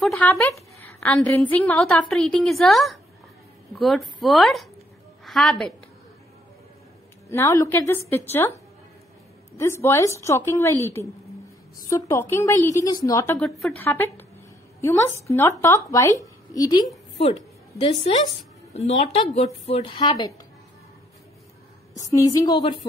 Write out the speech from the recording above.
Food habit, and rinsing mouth after eating is a good food habit. Now look at this picture. This boy is talking while eating. So talking while eating is not a good food habit. You must not talk while eating food. This is not a good food habit. Sneezing over food.